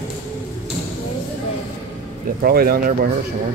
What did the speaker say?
Yeah, probably down there by her somewhere.